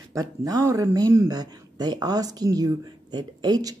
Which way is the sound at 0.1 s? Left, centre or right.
Centre.